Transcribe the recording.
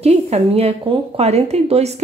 Aqui, que a minha é com 42